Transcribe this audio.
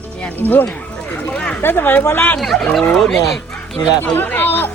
แต่สมัยโบราณ โอ้ยแม่นี่แหละเขา